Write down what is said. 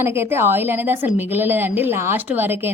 మనకైతే ఆయిల్ అనేది అసలు మిగలలేదండి. లాస్ట్ వరకే.